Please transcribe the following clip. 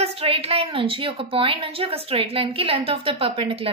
Straight line నుంచి, ఒక point నుంచి ఒక స్ట్రైట్ లైన్ కి length of the perpendicular.